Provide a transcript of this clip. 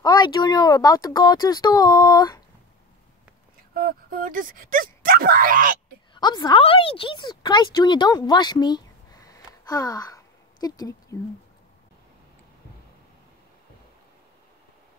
Alright, Junior, we're about to go to the store. Just step on it! I'm sorry, Jesus Christ, Junior, don't rush me. Ah.